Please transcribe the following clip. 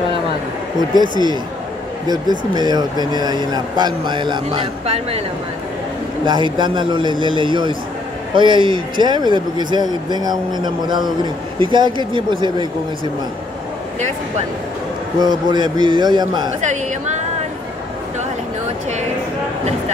La mano. Usted sí, de usted sí me dejó tener ahí en la palma de la mano. En la palma de la mano. La gitana le leyó. Oye, y chévere, porque sea que tenga un enamorado gringo. ¿Y cada qué tiempo se ve con ese man? De vez en cuando. Por videollamada. O sea, videollamada todas las noches, las